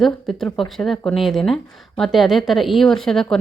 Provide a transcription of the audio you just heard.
ಇದು ಪಿತೃಪಕ್ಷದ ಕೊನೆಯ ದಿನ. ಮತ್ತು ಅದೇ ಥರ ಈ ವರ್ಷದ ಕೊನೆ.